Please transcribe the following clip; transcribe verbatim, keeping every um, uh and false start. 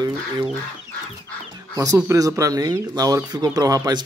Eu, eu... Uma surpresa pra mim, na hora que fui comprar, o rapaz.